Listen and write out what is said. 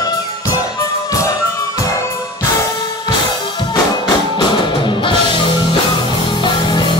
(no speech)